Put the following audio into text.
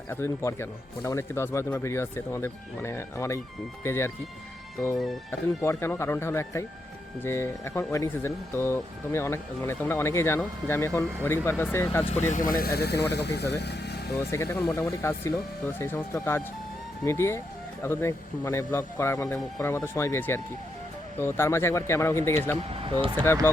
এতদিন পর কেন? মোটামুটি হচ্ছে 10-12 দিন ভিডিও আসছে তোমাদের, মানে আমার এই পেজে আর কি। তো এতদিন পর কেন? কারণটা হলো একটাই যে এখন ওয়েডিং সিজন। তো তুমি অনেক মানে তোমরা অনেকেই জানো যে আমি এখন ওয়েডিং পারপাসে কাজ করি আর কি, মানে as a cinematography হিসাবে। তো সেক্ষেত্রে এখন মোটামুটি কাজ ছিল, তো সেই সমস্ত কাজ মিটিয়ে এতদিন মানে ব্লগ করার মতো সময় পেয়েছি আর কি। তো তার মাঝে একবার ক্যামেরাও কিনতে গেছিলাম, তো সেটার ব্লগ।